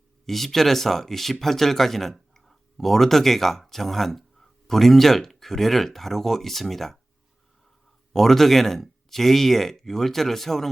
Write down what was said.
20절에서 28절까지는 모르드개가 정한 부림절 규례를 다루고 있습니다. 모르드개는 제2의 유월절을 세우는